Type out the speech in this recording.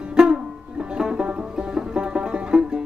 (no speech)